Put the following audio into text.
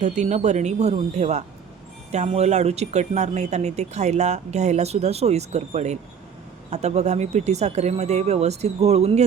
पद्धतीनं बरणी भरून ठेवा, त्यामुळं लाडू चिकटणार नाहीत आणि ते खायला घ्यायलासुद्धा सोयीस्कर पडेल. आता बघा, मी पिठी साखरेमध्ये व्यवस्थित घोळवून घेतलं.